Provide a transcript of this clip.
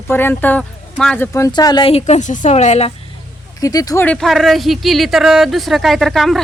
पर्यंत माझं पण चालू आहे ही कंस सवळायला. किती थोडीफार ही केली तर दुसरं काय तर काम.